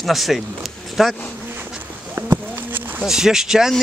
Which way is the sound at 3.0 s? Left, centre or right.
Centre.